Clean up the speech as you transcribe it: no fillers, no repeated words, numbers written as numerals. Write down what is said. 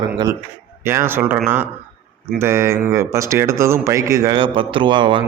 ஏன் சொல்கிறேன்னா, இந்த ஃபஸ்ட்டு எடுத்ததும் பைக்குக்காக 10 ரூபா.